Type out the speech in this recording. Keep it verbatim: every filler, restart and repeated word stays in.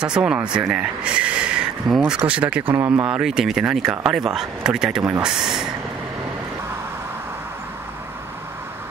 さそうなんですよね。もう少しだけこのまま歩いてみて、何かあれば撮りたいと思います。